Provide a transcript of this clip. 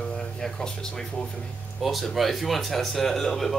Yeah, CrossFit's the way forward for me. Awesome. Right, if you want to tell us a little bit about